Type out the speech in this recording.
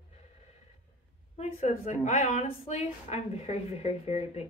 Like I said, it's like, I'm very, very, very big.